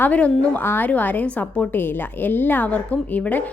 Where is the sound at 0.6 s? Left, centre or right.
Left.